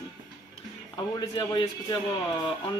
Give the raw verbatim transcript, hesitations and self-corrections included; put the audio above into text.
अब उसले चाहिँ अब यसको चाहिँ अब।